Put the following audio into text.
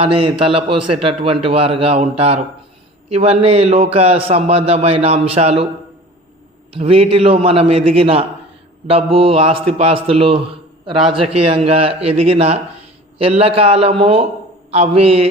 అని తలపోసేటటువంటి వారుగా ఉంటారు. ఇవన్నీ లోక సంబంధమైన అంశాలు. వీటిలో మనం ఎదిగిన డబ్బు, ఆస్తిపాస్తులు, రాజకీయంగా ఎదిగిన ఎల్లకాలము అవి.